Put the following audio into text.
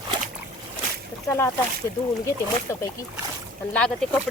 तर चला, आता ते धुवून घेते मस्तपैकी आणि लागते कपडे.